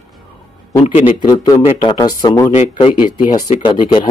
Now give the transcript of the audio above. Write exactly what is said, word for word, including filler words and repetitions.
उनके नेतृत्व में टाटा समूह ने कई ऐतिहासिक अधिग्रहण।